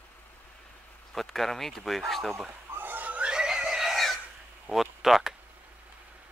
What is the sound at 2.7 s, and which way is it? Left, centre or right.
Pig, right.